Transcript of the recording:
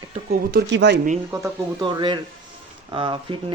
একটা কবুতর কি ভাই, মেইন কথা কবুতরের ফিটনেস।